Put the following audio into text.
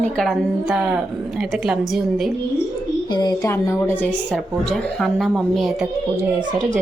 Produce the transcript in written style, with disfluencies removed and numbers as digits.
ఇక్కడ అంతా అయితే క్లమ్జీ ఉంది. ఇదైతే అన్న కూడా చేస్తారు పూజ, అన్న మమ్మీ అయితే పూజ చేస్తారు.